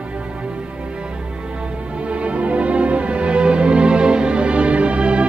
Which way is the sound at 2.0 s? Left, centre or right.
Right.